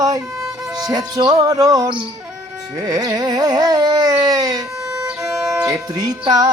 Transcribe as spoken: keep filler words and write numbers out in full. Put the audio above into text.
সে চরণ সে এ ত্রিতা।